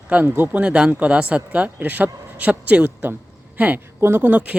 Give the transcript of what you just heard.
কারণ গোপনে দান করা সাদকা এটা সবচেয়ে উত্তম। হ্যাঁ, কোনো কোনো